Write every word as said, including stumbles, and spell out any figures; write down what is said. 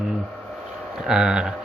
อ่า